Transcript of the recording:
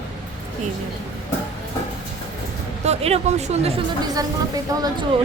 এই যে, তো এরকম সুন্দর সুন্দর ডিজাইনগুলো পেতে হলে।